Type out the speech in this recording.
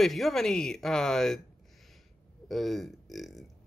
If you have any